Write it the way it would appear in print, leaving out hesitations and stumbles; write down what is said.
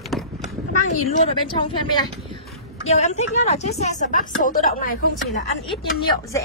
Các bác nhìn luôn vào bên trong cho em đây này. Điều em thích nhất là chiếc xe Spark số tự động này không chỉ là ăn ít nhiên liệu, dễ.